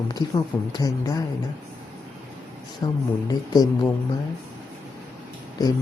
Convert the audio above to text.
ผมคิดว่าผมแทงได้นะ ส้มหมุนได้เต็มวงไหม เต็ม